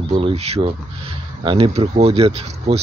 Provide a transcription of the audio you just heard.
Было еще. Они приходят после.